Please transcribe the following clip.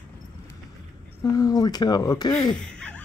Holy cow, okay.